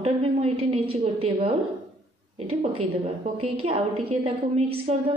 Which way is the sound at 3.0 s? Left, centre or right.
Right.